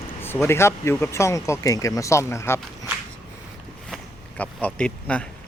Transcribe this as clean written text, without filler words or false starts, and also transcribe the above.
สวัสดีครับอยู่กับช่องกอเก่งเก็บมาซ่อมนะครับ กับออติสนะ